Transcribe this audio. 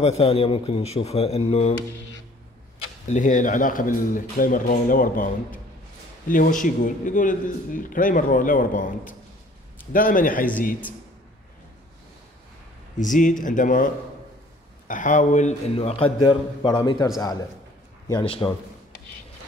ثانية ممكن نشوفها انه اللي هي العلاقة بال Cramer Rao lower bound، اللي هو شو يقول؟ يقول ال Cramer Rao lower bound دائما حيزيد، يزيد عندما أحاول انه أقدر parameters أعلى. يعني شلون؟